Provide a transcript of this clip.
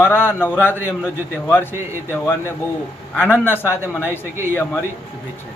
અમારા નવરાત્રિ એમનો જે તહેવાર છે એ તહેવારને બહુ આનંદના સાથે મનાવી શકે એ અમારી શુભેચ્છા છે.